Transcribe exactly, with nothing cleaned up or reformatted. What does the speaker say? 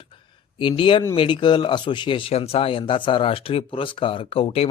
Indian medical असोसिएशनचा यंदाचा राष्ट्रीय पुरस्कार कवठे.